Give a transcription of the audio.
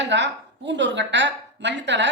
தேங்காய், பூண்டு ஒரு கட்டை, மல்லித்தழை.